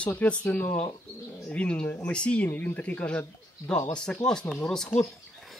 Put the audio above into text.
Соответственно, ми сіємо, і він такий каже: "Да, у вас все класно, але расход".